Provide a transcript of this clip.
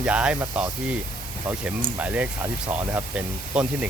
ย้ายมาต่อที่เสาเข็มหมายเลข 32 นะครับ เป็นต้นที่ 1